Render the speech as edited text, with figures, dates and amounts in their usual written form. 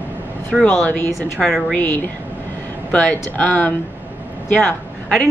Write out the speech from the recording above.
Through all of these and try to read. But yeah, I didn't.